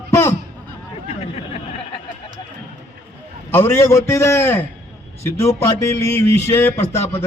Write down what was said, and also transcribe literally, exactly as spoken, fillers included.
ಅವರಿಗೆ ಗೊತ್ತಿದೆ, ಸಿದ್ದು ಪಾಟೀಲ್ ಈ ವಿಷಯ ಪ್ರಸ್ತಾಪದ.